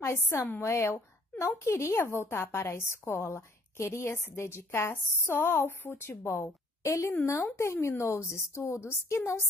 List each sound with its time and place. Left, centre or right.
0.0 s a woman's voice: left